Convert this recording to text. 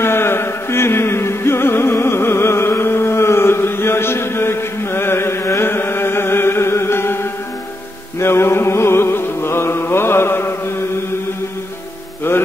Bin göz yaşı dökmeye ne umutlar vardı.